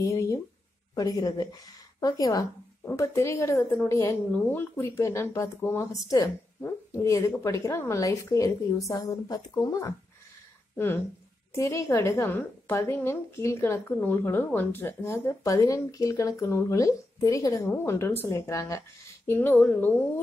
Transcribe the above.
தேவையும் படுகிறது. ஓகேவா? இப்போ திரிகடுகத்தினுடைய நூல் குறிப்பு என்னன்னு பார்த்துக்கோமா ஃபஸ்ட்டு. இது எதுக்கு படிக்கிறோம், நம்ம லைஃப்க்கு எதுக்கு யூஸ் ஆகுதுன்னு பார்த்துக்கோமா. திரிகடுகம் 18 கீழ்கணக்கு நூல்களுள் ஒன்று. அதாவது 18 கீழ்கணக்கு நூல்களில் திரிகடுகமும் ஒன்றுன்னு சொல்லியிருக்கிறாங்க. இந்நூல் 100